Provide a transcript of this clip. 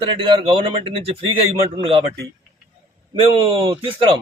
రెడ్డి గారు గవర్నమెంట్ నుంచి ఫ్రీగా ఇవ్వమంటున్నారు కాబట్టి మేము తీసుకురాం.